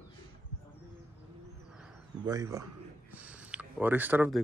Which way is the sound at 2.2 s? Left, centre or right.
Centre.